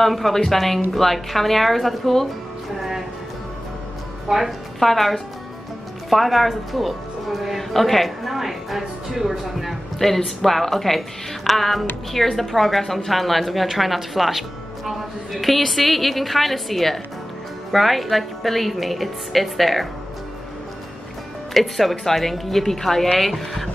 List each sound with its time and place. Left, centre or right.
0.0 s a woman's voice: centre
4.3 s a woman's voice: right
4.7 s a woman's voice: centre
9.9 s a woman's voice: centre
21.5 s a woman's voice: centre